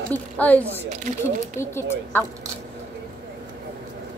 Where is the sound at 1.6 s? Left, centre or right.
Centre.